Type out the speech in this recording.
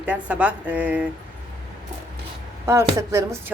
Sabah bağırsaklarımız.